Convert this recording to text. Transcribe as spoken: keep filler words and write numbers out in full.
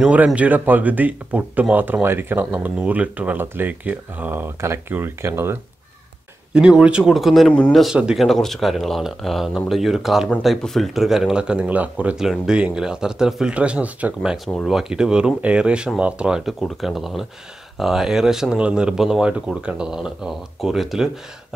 അഞ്ഞൂറ് എം ജിയുടെ പകുതി പൊട്ട് മാത്രമായിരിക്കണം നമ്മൾ നൂറ് ലിറ്റർ വെള്ളത്തിലേക്ക് കലക്കി ഒഴിക്കേണ്ടത്. ഇനി ഒഴിച്ചു കൊടുക്കുന്നതിന് മുന്നേ ശ്രദ്ധിക്കേണ്ട കുറച്ച് കാര്യങ്ങളാണ്. നമ്മുടെ ഈ ഒരു carbon type filter കാര്യങ്ങളൊക്കെ നിങ്ങൾ അക്വേറിയത്തിലുണ്ട് എങ്കിൽ അത്തരത്തിലെ ഫിൽട്രേഷൻ സിസ്റ്റമൊക്കെ മാക്സിമം ഒഴിവാക്കിയിട്ട് വെറും എയറേഷൻ മാത്രമായിട്ട് കൊടുക്കേണ്ടതാണ്. എയറേഷൻ നിങ്ങൾ നിർബന്ധമായിട്ട് കൊടുക്കേണ്ടതാണ് അക്വേറിയത്തിൽ.